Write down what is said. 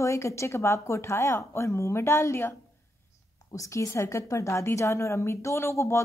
धोए कच्चे कबाब को उठाया और मुंह में डाल लिया। उसकी इस हरकत पर दादी जान और अम्मी दोनों को बहुत।